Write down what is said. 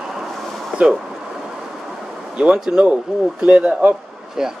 So, you want to know who will clear that up? Yeah.